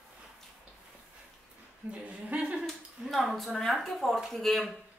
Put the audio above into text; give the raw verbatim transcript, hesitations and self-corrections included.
No, non sono neanche forti che.